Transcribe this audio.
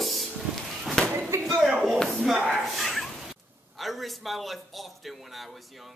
They will smash! I risked my life often when I was young.